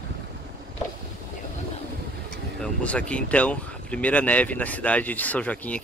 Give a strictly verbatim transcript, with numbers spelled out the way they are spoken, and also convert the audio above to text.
Vamos aqui então, a primeira neve na cidade de São Joaquim.